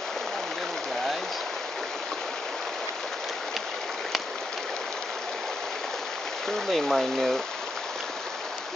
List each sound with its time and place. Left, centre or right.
6.7 s speech: centre